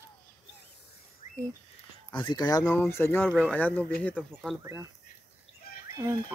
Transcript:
Sí. Así que allá anda un señor, veo, allá anda un viejito, enfocarlo para allá. ¿Dónde?